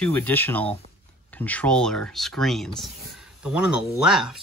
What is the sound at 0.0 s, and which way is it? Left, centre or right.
Speech, centre.